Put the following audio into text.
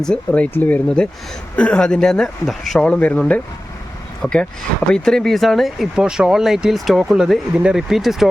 റേറ്റിൽ വരുന്നത്. അതിന്റെ തന്നെ ഷോളും വരുന്നുണ്ട്. ഓക്കെ, അപ്പോൾ ഇത്രയും പീസാണ് ഇപ്പോൾ ഷോൾ നൈറ്റിയിൽ സ്റ്റോക്ക് ഉള്ളത്. ഇതിന്റെ റിപ്പീറ്റ് സ്റ്റോക്ക്.